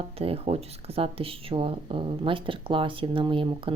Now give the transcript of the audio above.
Хочу сказати, що майстер-класів на моєму каналі.